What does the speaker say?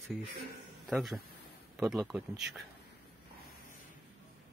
Есть также подлокотничек.